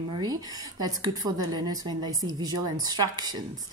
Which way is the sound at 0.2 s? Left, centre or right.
Centre.